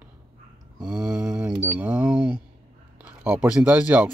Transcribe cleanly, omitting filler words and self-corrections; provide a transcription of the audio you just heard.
Ah, ainda não. Ó, porcentagem de álcool.